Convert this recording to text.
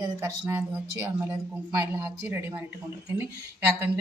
ಅದಕ್ಕೆ ಅರ್ಶಿನ ಅದು ಹಚ್ಚಿ, ಆಮೇಲೆ ಅದು ಕುಂಕುಮ ಎಲ್ಲ ಹಚ್ಚಿ ರೆಡಿ ಮಾಡಿ ಇಟ್ಕೊಂಡಿರ್ತೀನಿ. ಯಾಕಂದರೆ.